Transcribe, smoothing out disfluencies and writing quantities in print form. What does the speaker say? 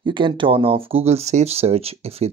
You can turn off Google Safe Search if it